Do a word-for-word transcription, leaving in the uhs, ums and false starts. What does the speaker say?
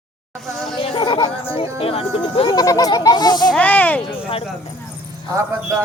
ఆపద్.